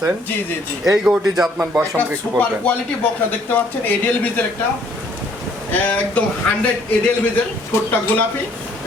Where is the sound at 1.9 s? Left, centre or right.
Left.